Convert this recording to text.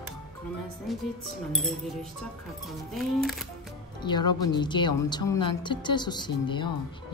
그러면 샌드위치 만들기를 시작할 건데, 여러분 이게 엄청난 특제 소스인데요.